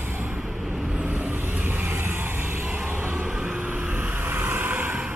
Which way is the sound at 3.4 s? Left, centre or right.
Right.